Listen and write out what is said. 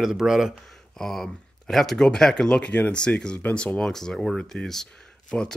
Of the Beretta. I'd have to go back and look again and see because it's been so long since I ordered these. But